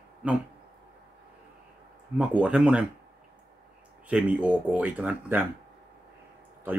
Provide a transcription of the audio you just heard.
No, maku on semmonen semi-ok, ei tämä mitään.